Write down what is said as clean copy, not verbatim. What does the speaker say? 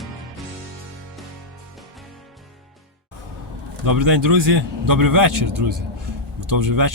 Добрий день, друзі. Добрий вечір, друзі. Бо то вже вечір.